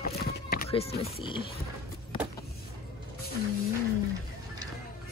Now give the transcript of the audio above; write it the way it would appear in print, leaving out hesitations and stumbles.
Christmassy.